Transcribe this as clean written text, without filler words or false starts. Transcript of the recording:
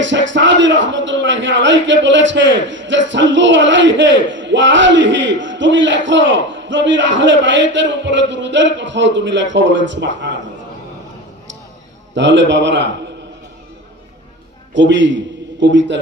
শেখ সাদি রহমতুল্লাহি আলাইকে বলেছে যে সাল্লু আলাইহি ওয়া আলিহি, তুমি লেখো নবীর আহলে বায়াতের উপরে দুরূদের কথাও তুমি লেখো, বলেন সুবহানাল্লাহ। তাহলে বাবারা, কবি কবিতা।